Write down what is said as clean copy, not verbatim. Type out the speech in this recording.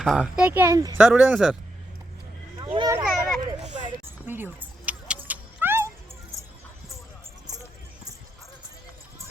Second. Sir விடியாங்க sir. இன்னொரு தடவை. Video.